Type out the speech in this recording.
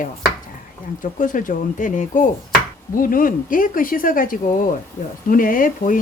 자, 양쪽 끝을 좀 떼내고 무는 깨끗이 씻어가지고 눈에 보이는.